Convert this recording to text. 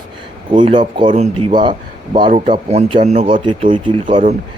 কৈলবকরণ দিবা 12টা 55 গতে তৈতিলকরণ।